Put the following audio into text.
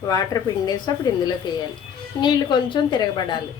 Water పిండేసి అప్పుడు ఇందులోకి వేయాలి. నీళ్ళు కొంచెం తిరగబడాలి.